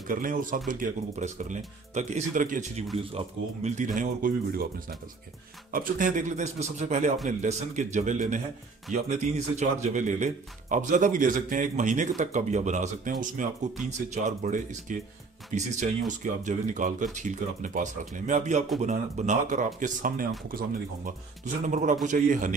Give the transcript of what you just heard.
कर लें और साथ बेल के आइकन को प्रेस कर लें ताकि इसी तरह की अच्छी अच्छी वीडियोस आपको मिलती रहें और कोई भी वीडियो आप मिस ना कर सके। अब चलते हैं, देख लेते हैं। इसमें सबसे पहले आपने लहसुन के जवे लेने हैं। ये आपने 3 से 4 जवे ले ले, आप ज्यादा भी ले सकते हैं, एक महीने तक का भी आप बना सकते हैं। उसमें आपको 3 से 4 बड़े इसके पीसेस चाहिए, उसके आप जवे निकाल कर छील कर अपने पास रख लें। मैं अभी आपको बना कर आपके सामने आंखों के सामने दिखाऊंगा। दूसरे नंबर पर आपको चाहिए हनी।